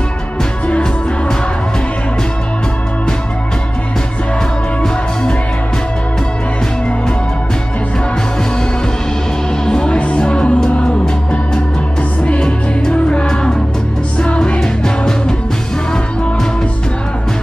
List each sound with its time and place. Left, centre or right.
9.7 s music: centre
12.3 s music: left
14.6 s music: centre